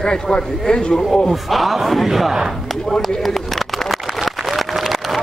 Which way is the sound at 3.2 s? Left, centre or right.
Centre.